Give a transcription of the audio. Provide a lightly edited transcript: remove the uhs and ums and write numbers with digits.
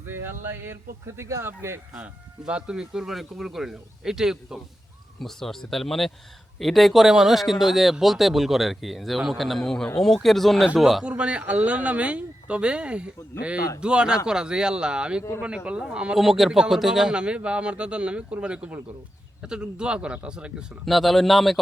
যে আল্লাহ এর পক্ষ থেকে আপনি বা তুমি কুরবানি কবুল করে নাও, এটাই উত্তম। বুঝতে পারছি। তাহলে মানে এটাই করে মানুষ, কিন্তু ওই যে বলতে ভুল করে আর কি, যে অমুকের নামে অমুকের জন্য দোয়া। কুরবানি আল্লাহর নামেই, তবে এই দোয়াটা করা যে আল্লাহ আমি কুরবানি করলাম আমার অমুকের পক্ষ থেকে। বাবার নামে বা আমার দাদার নামে কুরবানি কবুল করো, এতটুকু দোয়া করা, তাছাড়া কিছু না। না, তাহলে ওই নামে।